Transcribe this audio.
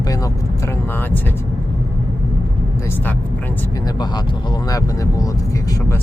Зупинок 13. Десь так, в принципі, небагато. Головне, аби не було таких, що без.